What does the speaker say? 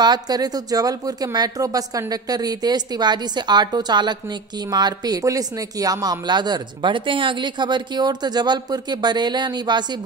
बात करें तो जबलपुर के metro bus conductor Ritesh Tiwari से ऑटो चालक ने की मारपीट, पुलिस ने किया मामला दर्ज। बढ़ते हैं अगली खबर की ओर। तो जबलपुर के बरेला निवासी